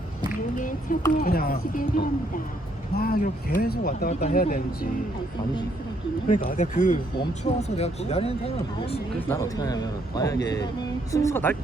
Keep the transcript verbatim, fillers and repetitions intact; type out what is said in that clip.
이용에 착오 그냥 없으시길 바랍니다. 막 이렇게 계속 왔다 갔다 해야 되는지. 아니지. 그러니까 내가 그 멈춰서 내가 기다리는 타임을 모르겠어. 그래서 난 어떻게 하냐면 만약에 수비수가 날.